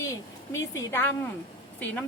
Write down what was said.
มีสีดำสีน้ำ